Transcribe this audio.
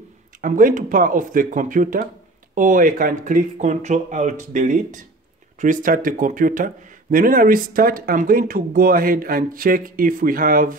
I'm going to power off the computer, or I can click Ctrl Alt Delete to restart the computer. Then when I restart, I'm going to go ahead and check if we have